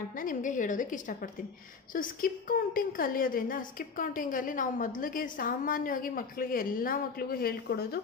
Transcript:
ನಿಮಗೆ ಹೇಳೋದಕ್ಕೆ ಇಷ್ಟಪಡ್ತೀನಿ. So skip counting ಕಲಿಯೋದ್ರಿಂದ, skip ಕೌಂಟಿಂಗಲ್ಲಿ ನಾವು ಮೊದಲಿಗೆ ಸಾಮಾನ್ಯವಾಗಿ ಮಕ್ಕಳಿಗೆ, ಎಲ್ಲ ಮಕ್ಳಿಗೂ ಹೇಳ್ಕೊಡೋದು.